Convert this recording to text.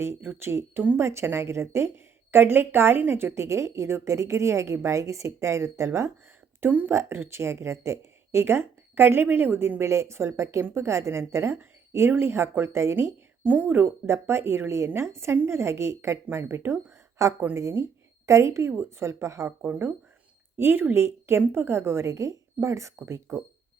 ರುಚಿ ತುಂಬ ಚೆನ್ನಾಗಿರುತ್ತೆ. ಕಡಲೆಕಾಳಿನ ಜೊತೆಗೆ ಇದು ಗರಿಗರಿಯಾಗಿ ಬಾಯಿಗೆ ಸಿಗ್ತಾ ಇರುತ್ತಲ್ವ, ತುಂಬ ರುಚಿಯಾಗಿರುತ್ತೆ. ಈಗ ಕಡಲೆಬೇಳೆ ಉದ್ದಿನಬೇಳೆ ಸ್ವಲ್ಪ ಕೆಂಪಗಾದ ನಂತರ ಈರುಳ್ಳಿ ಹಾಕ್ಕೊಳ್ತಾ ಇದ್ದೀನಿ. 3 ದಪ್ಪ ಈರುಳ್ಳಿಯನ್ನು ಸಣ್ಣದಾಗಿ ಕಟ್ ಮಾಡಿಬಿಟ್ಟು ಹಾಕ್ಕೊಂಡಿದ್ದೀನಿ. ಕರಿಬೇವು ಸ್ವಲ್ಪ ಹಾಕ್ಕೊಂಡು ಈರುಳ್ಳಿ ಕೆಂಪಗಾಗೋವರೆಗೆ ಬಾಡಿಸ್ಕೋಬೇಕು.